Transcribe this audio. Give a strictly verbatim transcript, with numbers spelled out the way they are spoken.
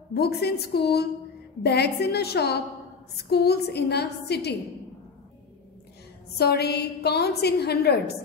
Books in school, bags in a shop, schools in a city. Sorry, counts in hundreds.